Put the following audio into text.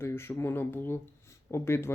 Щоб можна було обидва.